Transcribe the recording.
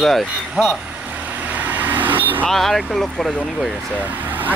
যায়। হ্যাঁ। আর একটা লোক করে উনি কই গেছে?